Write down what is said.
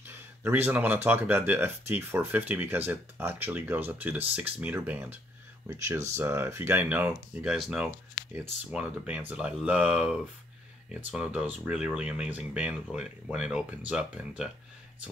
The reason I want to talk about the FT450 because it actually goes up to the 6 meter band, which is, if you guys know, it's one of the bands that I love. It's one of those really, really amazing bands when it opens up, and it's a